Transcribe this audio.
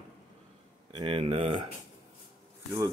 And if you look